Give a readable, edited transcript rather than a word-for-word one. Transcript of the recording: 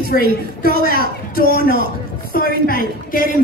Three, go out, door knock, phone bank, get involved.